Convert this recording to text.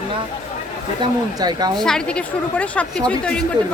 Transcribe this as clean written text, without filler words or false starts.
যেটা মন চায়, গাউন, শাড়ি থেকে শুরু করে সবকিছুই তৈরি করতে।